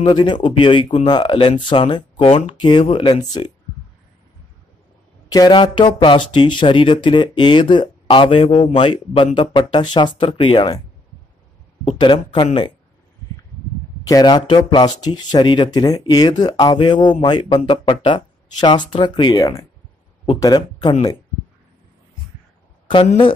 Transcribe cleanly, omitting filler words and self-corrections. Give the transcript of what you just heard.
ന്നതിന് ഉപയോഗിക്കുന്ന ലെൻസാണ് concave lens. Keratoplasty ശരീരത്തിലെ ഏത് അവയവവുമായി ബന്ധപ്പെട്ട ശസ്ത്രക്രിയയാണ്? ഉത്തരം കണ്ണ്. കെരാറ്റോപ്ലാസ്റ്റി ശരീരത്തിലെ ഏത് അവയവവുമായി ബന്ധപ്പെട്ട ശസ്ത്രക്രിയയാണ്? ഉത്തരം കണ്ണ്. കണ്ണ്.